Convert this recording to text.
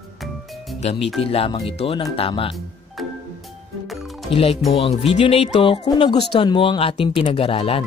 Gamitin lamang ito ng tama. I-like mo ang video na ito kung nagustuhan mo ang ating pinag-aralan.